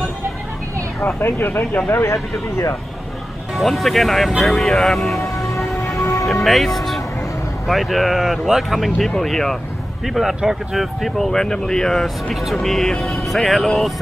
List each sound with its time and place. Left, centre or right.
1.0 s speech: left
3.5 s speech: centre
5.9 s music: left
6.4 s speech: centre